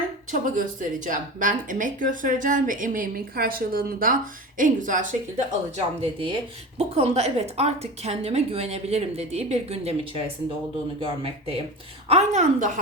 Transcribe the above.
Çaba göstereceğim, ben emek göstereceğim ve emeğimin karşılığını da en güzel şekilde alacağım dediği, bu konuda evet artık kendime güvenebilirim dediği bir gündem içerisinde olduğunu görmekteyim. Aynı anda.